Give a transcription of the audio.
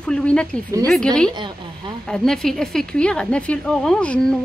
اللوينات اللي فيه le gris، عندنا فيه l'effet cuir، عندنا فيه ال orange.